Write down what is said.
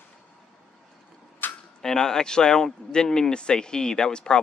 And I didn't mean to say he, that was probably